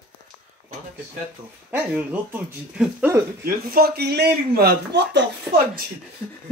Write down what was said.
Wat heb je pet op? Hé, rot op, G. Je bent fucking lelijk, maat. What the fuck, G?